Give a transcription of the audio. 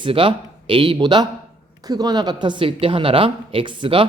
X가 A보다 크거나 같았을 때 하나랑 X가